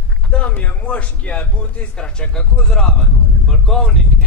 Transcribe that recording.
Tam je moški, je bil tiskrat še kako zraven. Polkovnik.